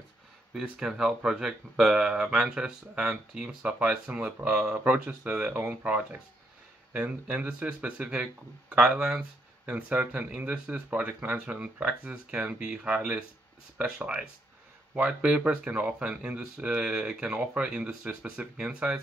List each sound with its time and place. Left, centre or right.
0.5 s speech: centre